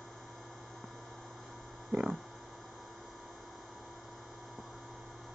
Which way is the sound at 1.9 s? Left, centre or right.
Right.